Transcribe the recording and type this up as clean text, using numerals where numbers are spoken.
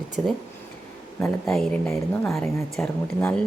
കുടിച്ചത്. നല്ല തൈരുണ്ടായിരുന്നു, നാരങ്ങ അച്ചാറും കൂട്ടി നല്ല.